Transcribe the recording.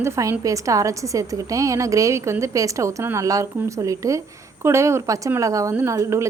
வந்து ஃபைன் பேஸ்ட்டாக அரைச்சி சேர்த்துக்கிட்டேன். ஏன்னா கிரேவிக்கு வந்து பேஸ்ட்டாக ஊற்றினா நல்லாயிருக்கும்னு சொல்லிட்டு. கூடவே ஒரு பச்சை மிளகாய் வந்து நடுவில்.